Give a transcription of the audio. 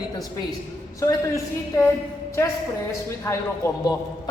Little space. So ito yung seated chest press with high row combo.